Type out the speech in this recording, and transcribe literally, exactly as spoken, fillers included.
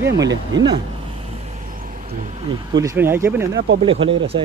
मैले होइन। ए पुलिस पनि आयो, के पनि हुँदैन, पब्लिक खोलेको रहेछ।